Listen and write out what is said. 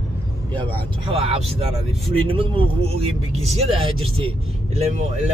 Yaa macanta, waxaa cabsidaan adi fulinimada ma kuu ogeyn, geesyada ahaa jirtay ilaa.